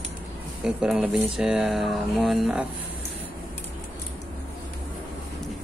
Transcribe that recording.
Oke, kurang lebihnya saya mohon maaf.